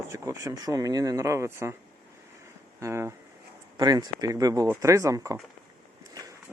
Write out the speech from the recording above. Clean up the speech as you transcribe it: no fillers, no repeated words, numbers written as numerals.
В общем, що мені не нравится. В принципі, якби було три замка.